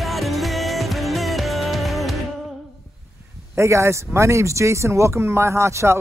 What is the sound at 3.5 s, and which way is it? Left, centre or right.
Speech, right.